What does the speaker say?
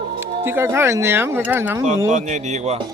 ที่คล้ายๆแหนมคล้ายๆหนังหมู ตอนใหญ่ดีกว่า